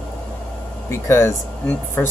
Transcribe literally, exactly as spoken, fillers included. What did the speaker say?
Because for